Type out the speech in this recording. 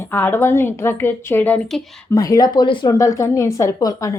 ఆడవాళ్ళని ఇంటరాగేట్ చేయడానికి మహిళా పోలీసులు ఉండాలి కానీ నేను సరిపోను అని.